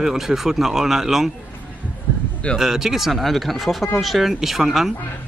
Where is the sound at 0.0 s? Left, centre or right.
Centre.